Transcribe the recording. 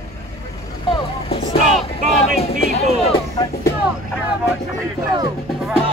Stop bombing people! Stop bombing people!